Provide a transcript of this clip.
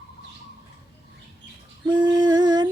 เหมือน